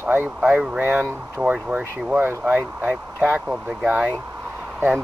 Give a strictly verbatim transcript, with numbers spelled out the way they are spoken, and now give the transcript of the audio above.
I, I ran towards where she was. I, I tackled the guy, and